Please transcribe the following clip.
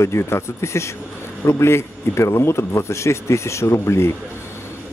19 тысяч рублей и перламутр 26 тысяч рублей.